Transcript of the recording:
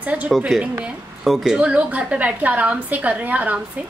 है जो ट्रेडिंग में है, जो लोग घर पे बैठ के आराम से कर रहे हैं, आराम से।